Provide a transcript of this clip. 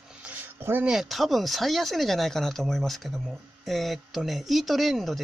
これね、多分最安値じゃないかなと思いますけども。E トレンドで。